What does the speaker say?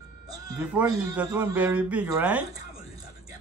Before you, that one very big, right?